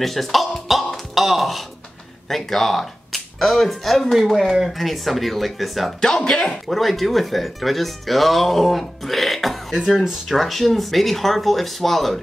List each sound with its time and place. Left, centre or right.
0.0 s a sound: centre
2.2 s speech: centre
5.9 s speech: centre
6.7 s speech: centre